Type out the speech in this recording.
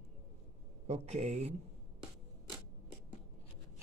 Ok.